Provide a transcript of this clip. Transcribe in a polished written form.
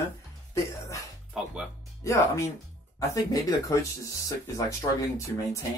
Pogba. Yeah, I mean, I think maybe the coach is like struggling to maintain.